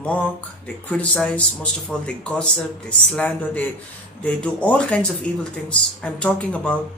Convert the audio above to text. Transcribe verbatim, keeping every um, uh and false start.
Mock, they criticize, most of all they gossip, they slander, they, they do all kinds of evil things. I'm talking about